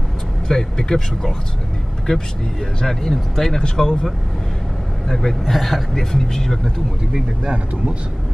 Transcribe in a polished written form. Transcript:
Twee pick-ups gekocht. En die pick-ups die zijn in een container geschoven. Nou, ik weet eigenlijk even niet precies waar ik naartoe moet. Ik denk dat ik daar naartoe moet.